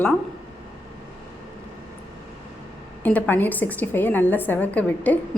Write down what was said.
இந்த பன்னீர் 65 நல்லா செவக்க விட்டு.